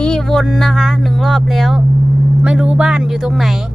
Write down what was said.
นี่วนนะคะหนึ่งรอบแล้ว ไม่รู้บ้านอยู่ตรงไหน